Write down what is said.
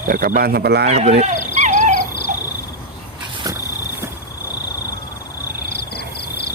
เดี๋ยวกลับบ้านทำปลาร้าครับตัวนี้